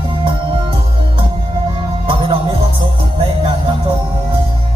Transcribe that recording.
ขอพี่น้องมีความสุขในการรับชม